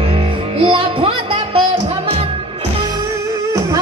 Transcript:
ละพอแต่เปิดผ้าม่าน